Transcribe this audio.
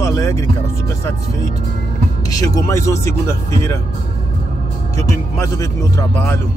Alegre, cara, super satisfeito, que chegou mais uma segunda-feira, que eu tô indo mais uma vez pro meu trabalho.